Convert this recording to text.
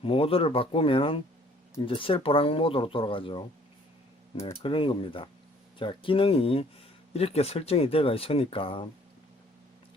모드를 바꾸면은 이제 self lock 모드로 돌아가죠. 네, 그런 겁니다. 자, 기능이 이렇게 설정이 되어 있으니까.